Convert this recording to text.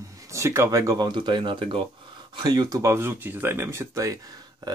Ciekawego wam tutaj na tego YouTube'a wrzucić. Zajmiemy się tutaj.